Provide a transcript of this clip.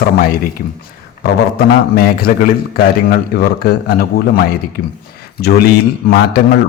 മായിരിക്കും. പ്രവർത്തന മേഖലകളിൽ കാര്യങ്ങൾ ഇവർക്ക് അനുകൂലമായിരിക്കും. ജോലിയിൽ മാറ്റങ്ങൾ.